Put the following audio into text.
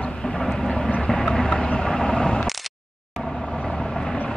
(no speech)